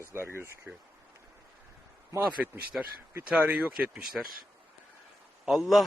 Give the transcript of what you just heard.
Yazılar gözüküyor. Mahvetmişler. Bir tarihi yok etmişler. Allah.